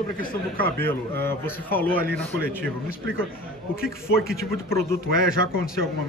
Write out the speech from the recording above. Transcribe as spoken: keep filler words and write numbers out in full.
Sobre a questão do cabelo, uh, você falou ali na coletiva, me explica o que que foi, que tipo de produto é, já aconteceu alguma